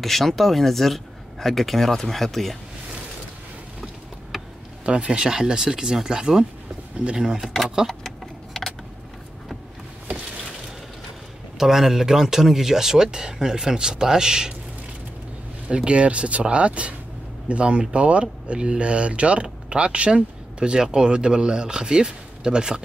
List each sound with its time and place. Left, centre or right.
0.0 s speech: centre
4.3 s a sound: centre
4.8 s speech: right
8.5 s vehicle: centre
11.5 s speech: centre
15.7 s speech: right